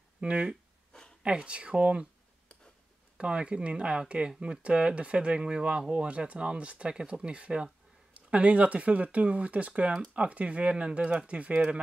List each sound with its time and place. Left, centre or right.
0.2 s speech: right
3.2 s speech: right